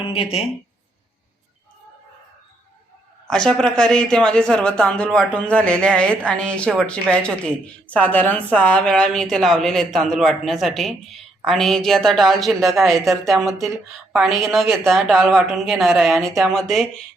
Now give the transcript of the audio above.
घेते. अशा प्रकारे इथे माझे सर्व तांदूळ वाटून झालेले आहेत आणि शेवटची बॅच होती. साधारण 6 वेळा मी इथे लावलेले आहेत तांदूळ वाटण्यासाठी. आणि जी आता डाळ शिल्लक आहे तर त्यामधील पाणी न घेता डाळ वाटून घेणार आहे आणि त्यामध्ये.